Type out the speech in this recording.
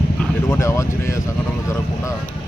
ఎటువంటి అవాంఛనీయ సంఘటనలు జరగకుండా.